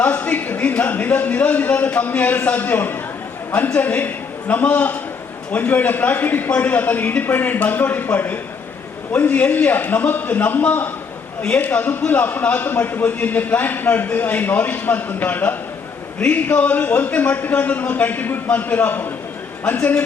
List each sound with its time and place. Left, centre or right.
0.0 s a man's voice: left